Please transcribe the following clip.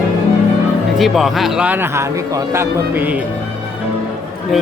อย่างที่บอกฮะร้านอาหารที่ก่อตั้งเมื่อปี